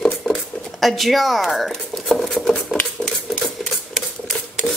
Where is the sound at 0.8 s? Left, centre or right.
Centre.